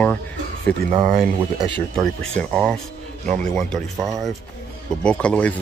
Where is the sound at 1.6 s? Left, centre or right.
Centre.